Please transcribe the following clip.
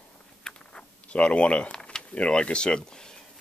So I don't want to, like I said,